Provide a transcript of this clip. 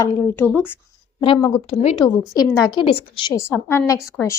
2 books, బ్రహ్మగుప్తునివి 2 books ఇందాకే discuss చేసాం. And next question.